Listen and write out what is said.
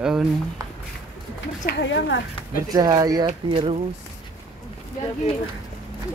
Oh, ini. Bercahaya nggak? Bercahaya tirus. Biar gini.